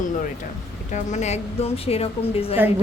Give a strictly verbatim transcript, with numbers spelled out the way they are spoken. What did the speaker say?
সুন্দর এটা, এটা মানে একদম সেরকম ডিজাইন।